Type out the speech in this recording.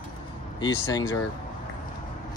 These things are